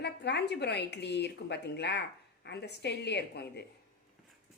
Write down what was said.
நல்லா காஞ்சிபுரம் இட்லி இருக்கும் பார்த்தீங்களா, அந்த ஸ்டைல்லே இருக்கும் இது.